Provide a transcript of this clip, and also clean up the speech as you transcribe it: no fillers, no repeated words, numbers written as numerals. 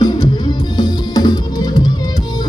(no speech)